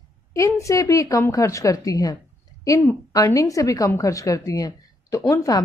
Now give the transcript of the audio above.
इनसे भी कम खर्च करती हैं, इन अर्निंग से भी कम खर्च करती हैं, तो उन।